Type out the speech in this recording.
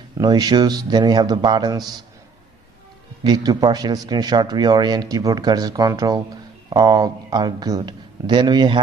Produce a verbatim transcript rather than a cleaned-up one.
no issues. Then we have the buttons, click to partial screenshot, reorient, keyboard cursor control, all are good. Then we have